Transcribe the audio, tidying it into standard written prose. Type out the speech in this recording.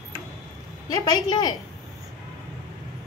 లే పైకి లే.